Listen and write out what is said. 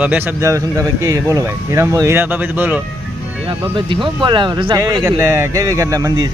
બે શબ્દ હવે સુમતાભાઈ કે બોલો ભાઈ, હીરા બાબત બોલો. હીરા બાબત શું બોલાવે? રજા કેવી એટલે મંદિર.